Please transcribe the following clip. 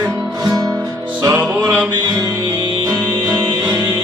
Sabor a mí.